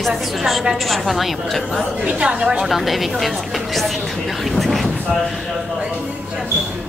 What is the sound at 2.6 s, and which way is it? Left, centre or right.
A woman's voice, centre.